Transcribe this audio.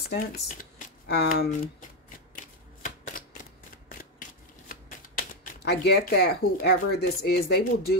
I get that whoever this is, they will do